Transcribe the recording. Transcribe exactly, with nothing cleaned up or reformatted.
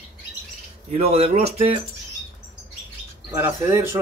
Y luego de Gloucester, para acceder solo